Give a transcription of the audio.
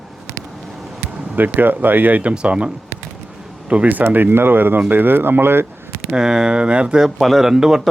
ഇതൊക്കെ ഈ ഐറ്റംസാണ്. 2 piece and inner വരുന്നുണ്ട്. ഇത് നമ്മൾ നേരത്തെ രണ്ട് വട്ടം.